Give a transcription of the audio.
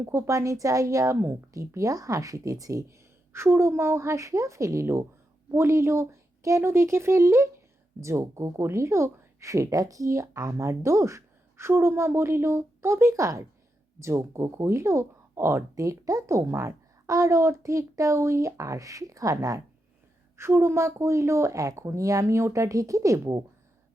মুখপানে চাহিয়া মুখ টিপিয়া হাসিতেছে। সুরমাও হাসিয়া ফেলিল, বলিল, কেন দেখে ফেললে? যজ্ঞ কহিল, সেটা কি আমার দোষ? সুরমা বলিল, তবে কার? যজ্ঞ কহিল, অর্ধেকটা তোমার আর অর্ধেকটা ওই আরশিখানার। সুরমা কহিল, এখনই আমি ওটা ঢেকে দেব।